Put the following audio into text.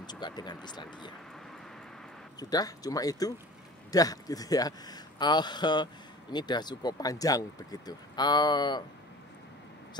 Juga dengan Islandia. Sudah, cuma itu, dah gitu ya. Ini udah cukup panjang begitu.